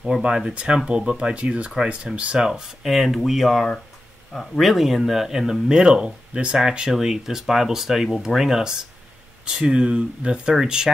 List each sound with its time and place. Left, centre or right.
0.0 s speech: centre